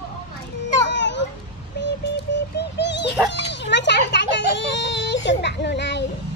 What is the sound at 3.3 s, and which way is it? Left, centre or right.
Children playing, left.